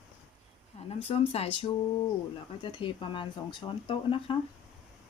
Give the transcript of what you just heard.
ค่ะน้ำส้มสายชูเราก็จะเทประมาณ 2 ช้อนโต๊ะนะคะ